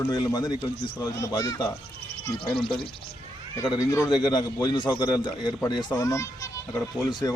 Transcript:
2000 మందిని ఇక్కడ నుంచి తీసుకురావాల్సిన బాధ్యత మీ పైన ఉంటుంది. ఇక్కడ రింగ్ రోడ్ దగ్గర నాకు భోజన సౌకర్యాలు ఏర్పాటు చేస్తూ ఉన్నాం. అక్కడ పోలీసు.